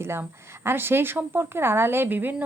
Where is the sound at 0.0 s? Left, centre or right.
Right.